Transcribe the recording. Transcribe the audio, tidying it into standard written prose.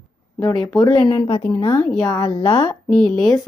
இதோடைய பொருள் என்னன்னு பார்த்தீங்கன்னா, யா அல்லாஹ், நீ.